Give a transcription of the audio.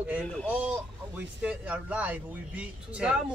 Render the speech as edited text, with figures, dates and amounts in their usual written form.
And all we stay alive will be changed.